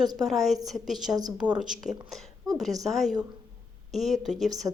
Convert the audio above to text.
Що збирається під час зборочки, обрізаю, і тоді все.